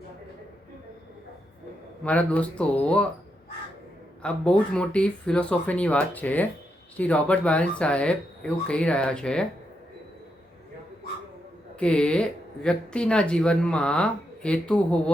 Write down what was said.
મારા દોસ્તો, આ બહુ જ મોટી ફિલોસોફીની વાત છે. શ્રી રોબર્ટ બાયન સાહેબ એવું કહી રહ્યા છે કે વ્યક્તિના જીવનમાં હેતુ હોવો.